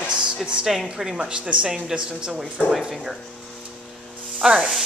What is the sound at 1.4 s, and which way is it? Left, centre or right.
A woman's voice, right.